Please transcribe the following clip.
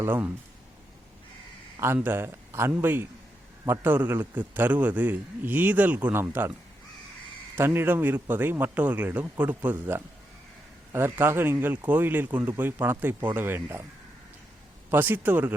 அந்த அன்பை மற்றவர்களுக்கு தருவது ஈதல் குணம்தான். தன்னிடம் இருப்பதை மற்றவர்களிடம் கொடுப்பதுதான். அதற்காக நீங்கள் கோயிலில் கொண்டு போய் பணத்தை போட வேண்டாம். பசித்தவர்கள்.